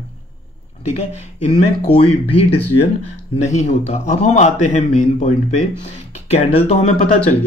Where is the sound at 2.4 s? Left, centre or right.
Left.